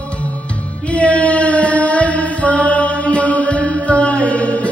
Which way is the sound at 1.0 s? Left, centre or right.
Left.